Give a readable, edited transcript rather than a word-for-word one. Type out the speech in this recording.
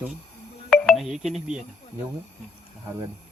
અને એ કે નહીં બે. એવું સારું હેડ.